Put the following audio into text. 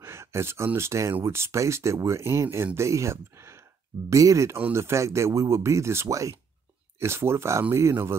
is understand which space that we're in, and they have bidded on the fact that we will be this way. It's 45 million of us.